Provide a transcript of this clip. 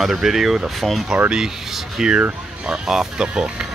Other video, the foam parties here are off the hook.